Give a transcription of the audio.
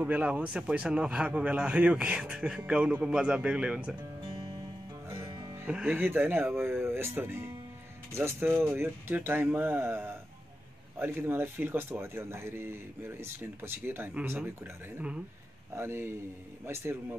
बेला होस् या पैसा नभएको बेला, यो गीत गाउनुको मजा बेग्लै हुन्छ। हजुर, यो गीत होइन, अब यस्तो नि, जस्तो यो त्यो टाइममा अलिकति मलाई फिल कस्तो भएको थियो भन्दाखेरि मेरो इन्सिडेन्ट पछिकै टाइम हो सबै कुराहरू होइन। अनि म यस्तै रुममा।